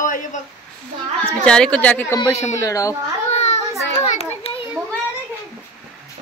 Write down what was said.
इस बेचारे को जाके कंबल शंबल लड़ाओ।